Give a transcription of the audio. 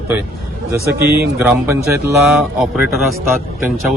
जसं की ग्रामपंचायतला ऑपरेटर असतात, त्यांच्या.